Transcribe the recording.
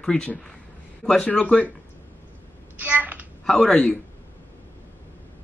Preaching. Question real quick. Yeah. How old are you?